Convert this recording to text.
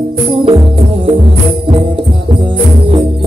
Ora bakal tak baleni.